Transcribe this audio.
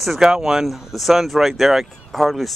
Has got one. The sun's right there. I hardly